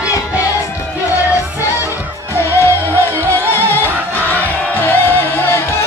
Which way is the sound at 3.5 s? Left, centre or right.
Left.